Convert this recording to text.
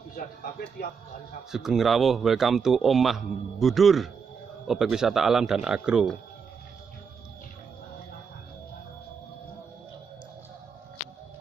Sugeng Rawuh, welcome to Omah Budur, objek wisata alam dan agro.